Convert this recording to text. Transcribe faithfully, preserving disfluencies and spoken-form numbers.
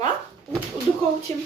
У, у духовці.